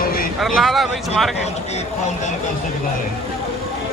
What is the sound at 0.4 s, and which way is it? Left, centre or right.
Speech, centre.